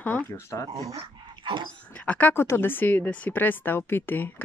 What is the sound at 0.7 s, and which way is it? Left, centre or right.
Speech, right.